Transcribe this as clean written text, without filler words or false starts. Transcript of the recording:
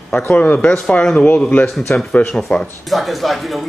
I call him the best fighter in the world with less than 10 professional fights. It's like, you know,